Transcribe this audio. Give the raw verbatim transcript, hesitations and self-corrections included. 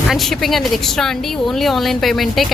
And shipping అనేది extra అండి. Only online పేమెంటే.